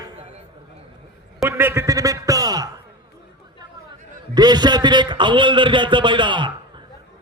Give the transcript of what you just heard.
पुण्यतिथीनिमित्त देशातील एक अव्वल दर्जाचं मैदान.